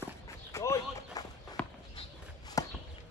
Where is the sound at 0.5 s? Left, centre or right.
Centre.